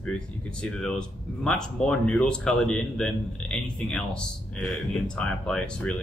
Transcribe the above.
Booth, you could see that there was much more noodles colored in than anything else in the entire place, really.